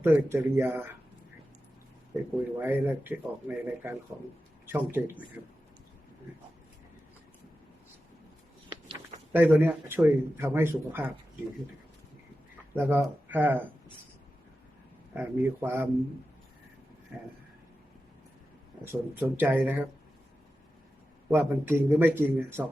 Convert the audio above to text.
รจริยา ได้คุยไว้และที่ออกในรายการของช่อง 7นะครับ ได้ตัวนี้ช่วยทำให้สุขภาพดีขึ้นนะครับ แล้วก็ถ้า มีความ สนใจนะครับ ว่ามันจริงหรือไม่จริงสอบ